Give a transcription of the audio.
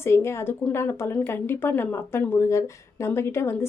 செய்யுங்க. அதுக்குண்டான பலன் கண்டிப்பாக நம்ம அப்பன் முருகர் நம்மக்கிட்ட வந்து.